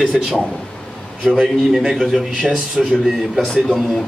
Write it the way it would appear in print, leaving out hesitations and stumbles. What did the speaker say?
Cette chambre. Je réunis mes maigres richesses, je les plaçais dans mon